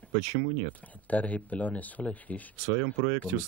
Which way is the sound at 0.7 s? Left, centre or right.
Left.